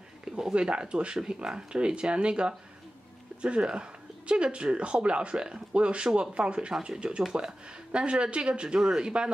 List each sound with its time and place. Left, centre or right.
0.2 s speech: centre
6.7 s speech: centre
7.0 s speech: centre